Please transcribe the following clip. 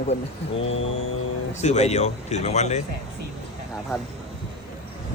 เพิ่น โอ้ ซื้อใบเดียวถืกรางวัลเลย 5,000